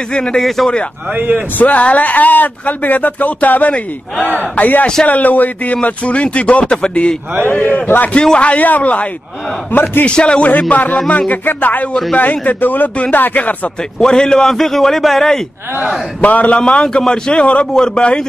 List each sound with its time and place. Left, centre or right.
0.1 s a man's voice: centre
0.4 s speech: centre
1.1 s a man's voice: right
1.6 s a man's voice: left
7.6 s speech: left
8.1 s a man's voice: left
9.7 s a man's voice: left
10.0 s a man's voice: left
10.7 s speech: left
13.9 s a man's voice: centre
16.2 s a man's voice: left